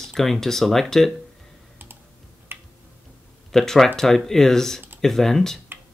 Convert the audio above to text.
Going to select it. The track type is event.